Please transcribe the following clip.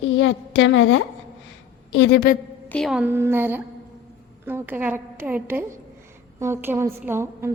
ഈ അറ്റം വരെ 21.5. നമുക്ക് കറക്റ്റായിട്ട് നോക്കിയാൽ മനസ്സിലാവും.